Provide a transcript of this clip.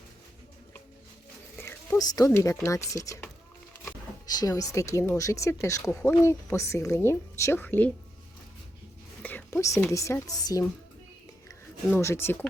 По 119. Ще ось такі ножиці, теж кухонні, посилені, в чохлі. По 77. Ножиці.